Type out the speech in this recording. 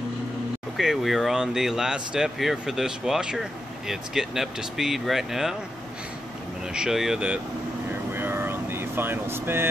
Okay, we are on the last step here for this washer. It's getting up to speed right now. I'm going to show you that here we are on the final spin.